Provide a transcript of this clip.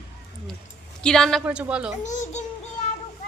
কি রান্না করেছো বলো? আমি ডিম দিয়ে আলু।